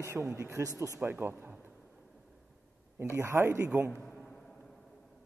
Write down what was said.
Die Christus bei Gott hat. In die Heiligung.